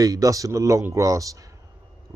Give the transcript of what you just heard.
That's in the long grass.